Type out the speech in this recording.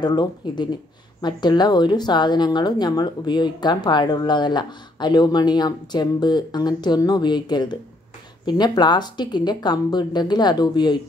ഇതിന്. മറ്റുള്ള ഒരു സാധനങ്ങളും നമ്മൾ ഉപയോഗിക്കാൻ പാടുള്ളതല്ല. അലൂമിനിയം, ചെമ്പ് അങ്ങനത്തെ ഒന്നും ഉപയോഗിക്കരുത്. പിന്നെ പ്ലാസ്റ്റിക്കിന്റെ കമ്പ് ഉണ്ടെങ്കിൽ അത് ഉപയോഗിക്കാം.